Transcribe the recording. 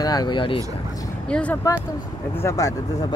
Algo yo ahorita. ¿Y esos zapatos? Este zapato.